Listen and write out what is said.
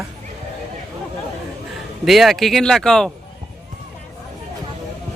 দিয়া কি কিনলা কও?